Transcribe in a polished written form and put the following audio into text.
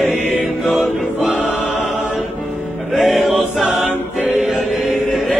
Himno triunfal, rebosante y alegre.